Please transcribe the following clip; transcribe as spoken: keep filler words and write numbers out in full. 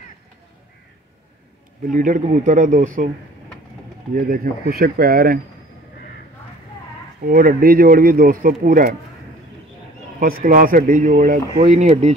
Bleeder कबूतर है दोस्तों, ये देखें खुशक पैर हैं और हड्डी जोड़ भी दोस्तों पूरा है, फर्स्ट क्लास हड्डी जोड़ है, कोई नहीं हड्डी।